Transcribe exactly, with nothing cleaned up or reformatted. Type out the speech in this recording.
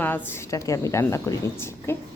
মাছটাকে আমি রান্না করে নিচ্ছি। ওকে।